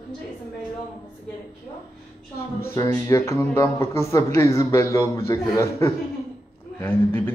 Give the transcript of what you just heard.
Bakınca izin belli olmaması gerekiyor. Şu anda da Şimdi senin yakınından bakılsa bile izin belli olmayacak herhalde. Yani dibine.